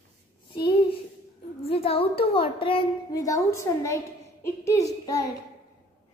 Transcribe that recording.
See, without water and without sunlight, it is dead.